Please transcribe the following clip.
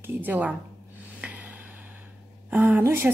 Такие дела. Ну, сейчас.